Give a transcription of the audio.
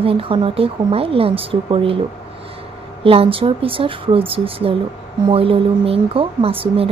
ৰেষ্টুৰেণ্টখনতে সোমাই লাঞ্চটো কৰিলোঁ। লাঞ্চৰ পিছত ফ্ৰুট জুচ ল'লোঁ। মই ল'লোঁ মেংগ', মাছুমে।